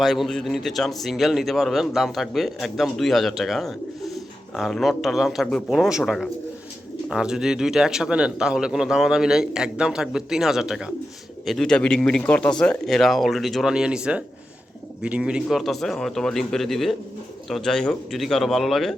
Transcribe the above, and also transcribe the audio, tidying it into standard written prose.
ভাই বন্ধু যদি নিতে চান সিঙ্গেল নিতে পারবেন, দাম থাকবে একদম 2000 টাকা। হ্যাঁ, আর নটটার দাম থাকবে 1500 টাকা। আর যদি দুইটা একসাথে নেন তাহলে কোনো দামাদামি নাই, একদম থাকবে 3000 টাকা। এই দুইটা বিডিং মিডিং করতেছে, এরা অলরেডি জোড়া নিয়ে নিছে, বিডিং মিডিং করতেছে, হয়তো বা ডিম পেরে দিবে। তো যাই হোক, যদি কারো ভালো লাগে।